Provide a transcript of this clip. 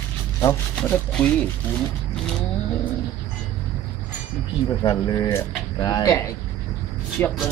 เอ้าไม่ได้คุยกูนี่ พี่ประกันเลยอ่ะได้ แกะ เชือกเลย